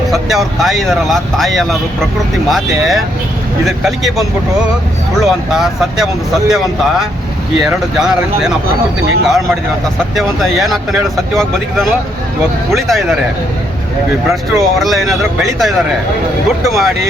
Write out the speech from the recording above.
ಸತ್ಯ ಅವ್ರ ತಾಯಿ ಇದಾರಲ್ಲ, ತಾಯಿ ಅಲ್ಲ ಅದು ಪ್ರಕೃತಿ ಮಾತೆ. ಇದ್ರ ಕಲಿಕೆ ಬಂದ್ಬಿಟ್ಟು ಸುಳ್ಳು ಅಂತ, ಸತ್ಯ ಒಂದು ಸತ್ಯವಂತ. ಈ ಎರಡು ಜನರಿಂದ ನಾವು ಪ್ರಕೃತಿನ ಹೆಂಗೆ ಹಾಳು ಮಾಡಿದೀವಿ ಅಂತ. ಸತ್ಯವಂತ ಏನಾಗ್ತಾನೆ ಹೇಳಿ, ಸತ್ಯವಾಗಿ ಬದುಕಿದಾನು ಇವತ್ತು ಕುಳಿತಾ ಇದ್ದಾರೆ. ಈ ಭ್ರಷ್ಟರು ಅವರೆಲ್ಲ ಏನಾದರೂ ಬೆಳೀತಾ ಇದ್ದಾರೆ ದುಡ್ಡು ಮಾಡಿ.